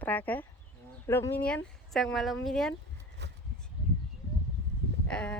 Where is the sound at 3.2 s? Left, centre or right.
Right.